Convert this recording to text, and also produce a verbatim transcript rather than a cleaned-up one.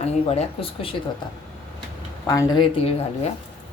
आणि वड्या खुसखुशीत होतात. पांढरे तीळ घालूया.